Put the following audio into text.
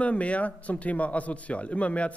Mehr zum Thema asozial, immer mehr.